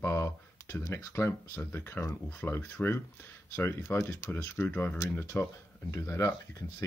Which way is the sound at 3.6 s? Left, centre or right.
Left.